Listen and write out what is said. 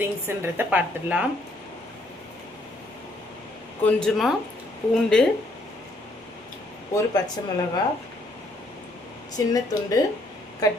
திங்ஸ்ன்றதை பார்த்துடலாம். கொஞ்சமாக பூண்டு, ஒரு பச்சை மிளகா, சின்ன துண்டு கட்.